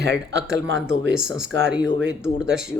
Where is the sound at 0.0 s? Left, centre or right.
Right.